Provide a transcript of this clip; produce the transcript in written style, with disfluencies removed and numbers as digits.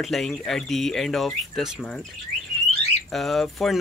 Laying at the end of this month. For